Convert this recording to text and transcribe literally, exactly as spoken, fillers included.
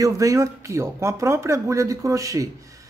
Eu venho aqui, ó, com a própria agulha de crochê.